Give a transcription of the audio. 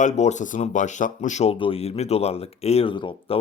Borsasının başlatmış olduğu 20 dolarlık airdrop'ta.